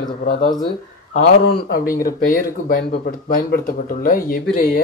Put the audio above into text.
எழுத போகிறோம். அதாவது ஆரோன் அப்படிங்கிற பெயருக்கு பயன்படுத்தப்பட்டுள்ள எபிரேய